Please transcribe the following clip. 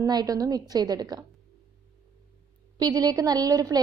നന്നായിട്ടൊന്ന് മിക്സ് ചെയ്തെടുക്കാം. അപ്പോൾ ഇതിലേക്ക് നല്ലൊരു